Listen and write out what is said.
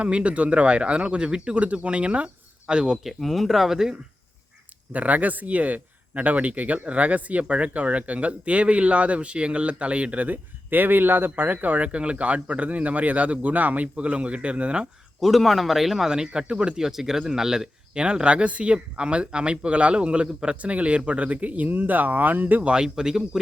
மீண்டும் தொந்தரவாயிரும். அதனால் கொஞ்சம் விட்டு கொடுத்து போனீங்கன்னா அது ஓகே. மூன்றாவது, இந்த ரகசிய நடவடிக்கைகள், ரகசிய பழக்க வழக்கங்கள், தேவையில்லாத விஷயங்களில் தலையிடுறது, தேவையில்லாத பழக்க வழக்கங்களுக்கு ஆட்படுறது, இந்த மாதிரி ஏதாவது குண அமைப்புகள் உங்ககிட்ட இருந்ததுன்னா கூடுமான வரையிலும் அதனை கட்டுப்படுத்தி வச்சுக்கிறது நல்லது. ஏன்னால் ரகசிய அமைப்புகளால் உங்களுக்கு பிரச்சனைகள் ஏற்படுறதுக்கு இந்த ஆண்டு வாய்ப்பதிகம்.